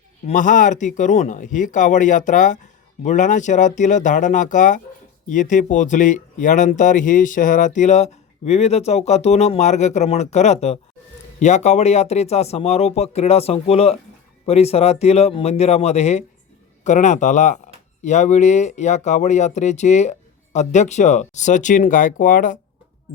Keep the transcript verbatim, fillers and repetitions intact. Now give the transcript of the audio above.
महाआरती करून ही कावड यात्रा बुलढाणा शहरातील धाडनाका येथे पोहोचली. यानंतर ही शहरातील विविध चौकातून मार्गक्रमण करत या कावड यात्रेचा समारोप क्रीडा संकुल परिसरातील मंदिरामध्ये करण्यात आला. यावेळी या कावड यात्रेचे अध्यक्ष सचिन गायकवाड.